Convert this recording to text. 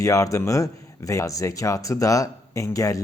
Yardımı veya zekatı da engeller.